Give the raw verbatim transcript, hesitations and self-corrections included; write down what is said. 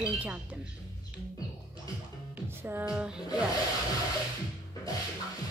Didn't count them. So, yeah.